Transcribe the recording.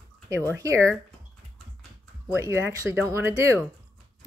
It will hear what you actually don't want to do.